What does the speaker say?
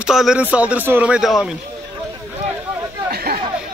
Muhtarların saldırısına uğramaya devam ediyor.